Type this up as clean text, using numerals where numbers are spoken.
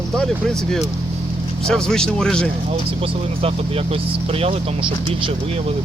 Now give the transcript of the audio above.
Далі, в принципі, все в звичному режимі. А оці посилені заходи якось сприяли тому, щоб більше виявили.